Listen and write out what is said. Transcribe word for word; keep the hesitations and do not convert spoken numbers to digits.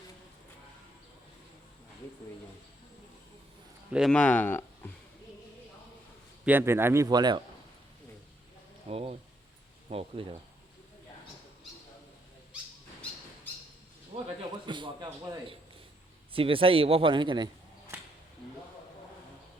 ไม่คุยยัง เลยมา เปลี่ยนเป็นไอ้มีผัวแล้ว โอ้ย บอกคือเถอะ โอ้ยกระเจ้าบ่สิบอกเจ้าบ่ได้ สิไปใส่อีกว่าพอนี่จังได๋